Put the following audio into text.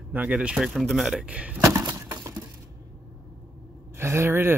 Not get it straight from Dometic. There it